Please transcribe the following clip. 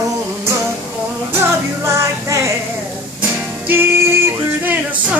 Gonna love you like that. Deeper than the sun.